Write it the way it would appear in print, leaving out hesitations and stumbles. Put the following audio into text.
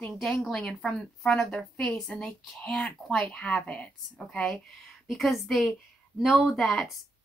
Dangling in front of their face, and they can't quite have it, okay? Because they know that